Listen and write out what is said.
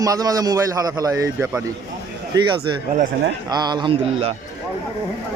মাঝে মাঝে মোবাইল হারা ফেলায় এই ব্যাপারই। ঠিক আছে, ভালো আছেন? হ্যাঁ? আলহামদুলিল্লাহ।